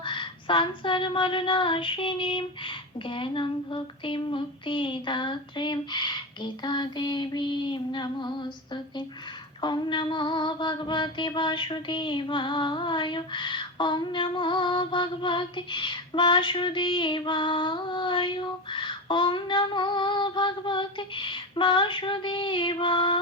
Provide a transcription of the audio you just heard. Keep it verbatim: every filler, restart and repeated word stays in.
সংসারমলনাশিনীं জ্ঞাनं ভুক্তিं মুক্তিদাত্রীं গীতাদেবীं নমোऽস্তুতে। ॐ নমো ভগবতে বাসুদেবায়, ॐ নমো ভগবতে বাসুদেবায়, ॐ নমো ভগবতে বাসুদেবায়।